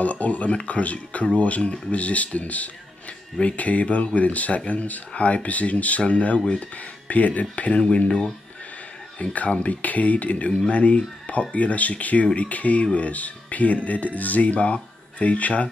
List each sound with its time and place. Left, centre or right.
0.0 s speech: left
9.2 s speech: left